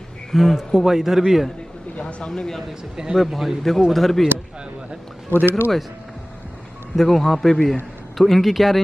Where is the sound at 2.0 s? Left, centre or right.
Left.